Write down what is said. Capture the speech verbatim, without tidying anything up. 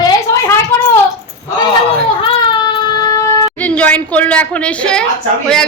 এই সবাই হাই করো। হাই। জয়েন করলো এখন এসে। ওই।